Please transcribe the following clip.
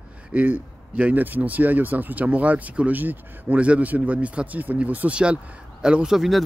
Et il y a une aide financière, il y a aussi un soutien moral, psychologique, on les aide aussi au niveau administratif, au niveau social. Elles reçoivent une aide.